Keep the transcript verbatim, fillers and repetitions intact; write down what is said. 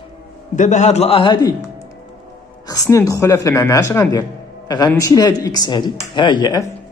دابا هاد ال a هادي خصني ندخلها في المعمعة. اش غندير؟ غنمشي لهاد x هادي، ها هي f.